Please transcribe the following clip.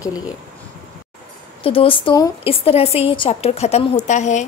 के लिए। तो दोस्तों, इस तरह से ये चैप्टर ख़त्म होता है।